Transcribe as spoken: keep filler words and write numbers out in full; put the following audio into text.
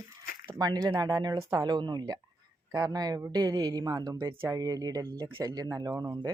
മണ്ണിൽ നടാനുള്ള സ്ഥലമൊന്നുമില്ല. കാരണം എവിടെയും എലി മാന്തും, പെരിച്ചാഴി എലിയുടെ എല്ലാം ശല്യം നല്ലോണം ഉണ്ട്.